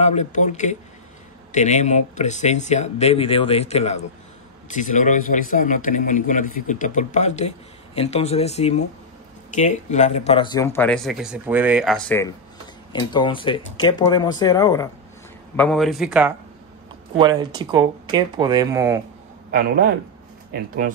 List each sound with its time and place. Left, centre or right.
0.0 s a man's voice: centre
19.5 s a man's voice: right